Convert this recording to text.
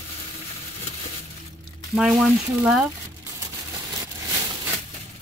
My One True Love.